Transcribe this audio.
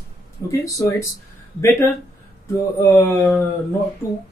Okay, so it's better to not to.